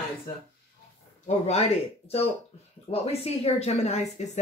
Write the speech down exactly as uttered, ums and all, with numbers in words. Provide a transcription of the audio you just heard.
Alrighty. So what we see here, Geminis, is